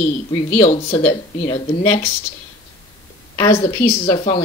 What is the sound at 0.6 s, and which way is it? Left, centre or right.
Speech, left.